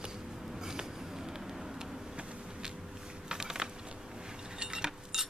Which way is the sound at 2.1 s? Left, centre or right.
Right.